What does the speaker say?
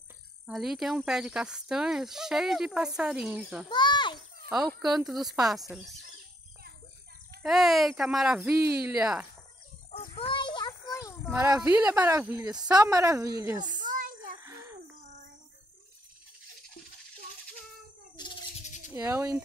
Ali tem um pé de castanha cheio de passarinhos, ó. Olha o canto dos pássaros. Eita, maravilha! O boi já foi embora. Maravilha, maravilha, só maravilhas. O boi já foi embora. Eu